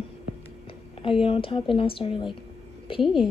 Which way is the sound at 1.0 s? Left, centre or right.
Centre.